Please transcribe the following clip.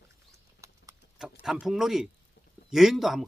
단풍놀이 여행도 한번.